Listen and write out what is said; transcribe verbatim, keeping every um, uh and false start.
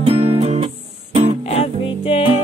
Every day.